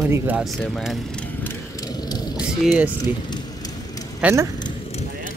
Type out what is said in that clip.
भरी ग्रास है man, seriously, है ना।